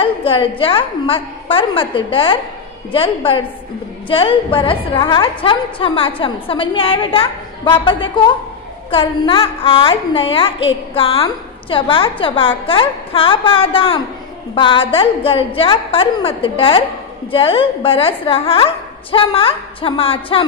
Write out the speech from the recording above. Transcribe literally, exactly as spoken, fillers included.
गरजा मत पर मत डर, जल बरस जल बरस रहा छम छमा छम। समझ में आया बेटा? वापस देखो, करना आज नया एक काम, चबा चबा कर खा बादाम। बादल गरजा पर मत डर, जल बरस रहा छमा छमा छम।